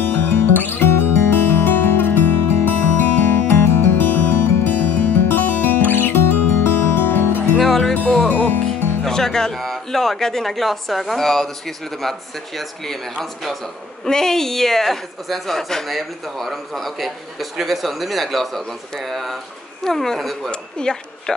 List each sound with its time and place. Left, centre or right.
0.0 s music: left
3.6 s music: left
4.0 s music: left
7.5 s music: centre
8.3 s music: left
8.6 s speech: centre
20.7 s speech: centre